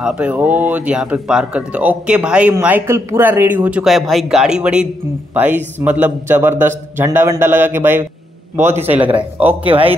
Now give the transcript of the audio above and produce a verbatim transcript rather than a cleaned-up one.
यहाँ पे हो, यहाँ पे पार्क कर देते। ओके भाई माइकल पूरा रेडी हो चुका है भाई, गाड़ी बड़ी भाई मतलब जबरदस्त, झंडा वंडा लगा के भाई बहुत ही सही लग रहा है। ओके भाई।